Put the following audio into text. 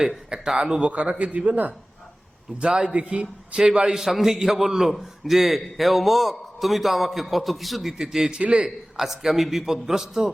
একটা আলু বোখারাকে দিবে না? যাই দেখি। সেই বাড়ির সামনে গিয়া বলল যে হে অমুক, তুমি তো আমাকে কত কিছু দিতে চেয়েছিলে, আজকে আমি বিপদগ্রস্ত।